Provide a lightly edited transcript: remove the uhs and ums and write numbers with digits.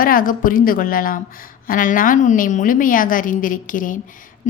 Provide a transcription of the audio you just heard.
தவறாக புரிந்து கொள்ளலாம். ஆனால் நான் உன்னை முழுமையாக அறிந்திருக்கிறேன்.